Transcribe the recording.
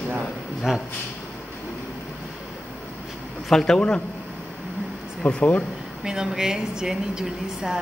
¿Falta una? Sí. Por favor. Mi nombre es Jenny Yulisa.